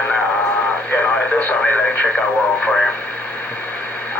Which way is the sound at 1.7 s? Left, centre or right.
Left.